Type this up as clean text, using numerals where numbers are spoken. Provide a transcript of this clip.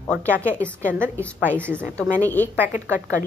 और क्या क्या इसके अंदर स्पाइसेस हैं। तो मैंने एक पैकेट कट कर।